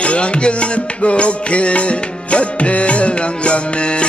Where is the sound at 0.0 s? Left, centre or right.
Left.